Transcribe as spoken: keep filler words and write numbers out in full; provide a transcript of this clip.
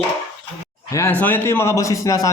Ayan, so ito yung mga boss yung sinasabi.